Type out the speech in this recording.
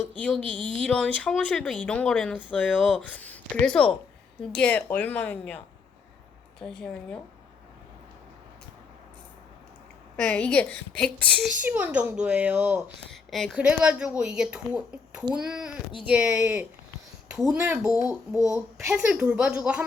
여기 이런 샤워실도 이런 걸 해놨어요. 그래서 이게 얼마였냐? 잠시만요. 네, 이게 170원 정도예요. 네, 그래가지고 이게 돈을 뭐 펫을 돌봐주고.